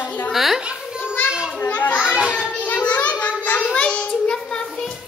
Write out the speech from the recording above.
Hein? Tu me l'as pas fait.